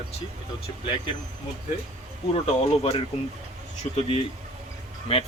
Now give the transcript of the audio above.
এটা হচ্ছে ব্ল্যাকের মধ্যে পুরোটা অল ওভার এরকম সুতো দিয়ে ম্যাট।